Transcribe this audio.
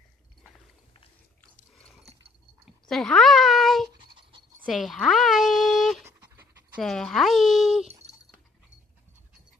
Say hi. Say hi. Say hi.